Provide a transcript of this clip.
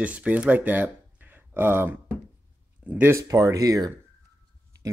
Just spins like that. This part here,